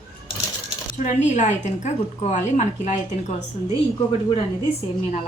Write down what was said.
చూడండి, ఇలా అయితే కనుక కుట్టుకోవాలి. మనకి ఇలా అయితే కనుక వస్తుంది. ఇంకొకటి కూడా అనేది సేమ్ నేను అలా.